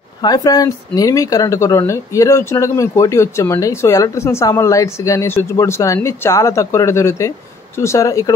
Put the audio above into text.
Hi friends, నేను మీ current కుర్రోడిని. ఈ రోజు వచ్చినట్టుగా మేము కోటి వచ్చామండి. సో ఎలక్ట్రిషన్ సామాన్ లైట్స్ కానీ స్విచ్ బోర్డ్స్ కానీ అన్ని చాలా తక్కువ రేటు దొరుకుతాయి. చూసారా, ఇక్కడ.